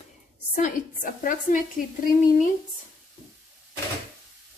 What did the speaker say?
So it's approximately 3 minutes.